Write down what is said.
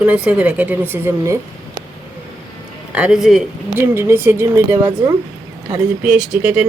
করে কেটে নিচ্ছি যেমনি। আর এই যে ডিমটি নিচে ডিমটিটা বাজুম, আর এই যে পেঁয়াজটি কেটে।